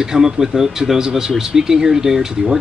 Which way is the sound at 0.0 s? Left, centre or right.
Centre.